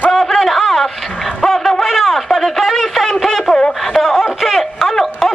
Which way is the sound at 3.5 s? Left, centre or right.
Left.